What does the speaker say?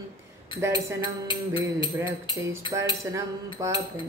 दर्शनं बिल्वृक्षस्पर्शनं पापनाशनं।